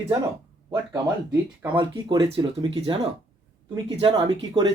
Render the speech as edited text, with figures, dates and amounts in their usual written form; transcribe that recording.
জানো? What Kamal did? Kamal কি করেছিল তুমি কি জানো? তুমি কি জানো আমি কি করে?